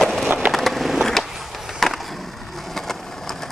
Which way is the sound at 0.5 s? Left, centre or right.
Centre.